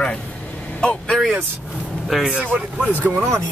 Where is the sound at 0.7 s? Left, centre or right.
Centre.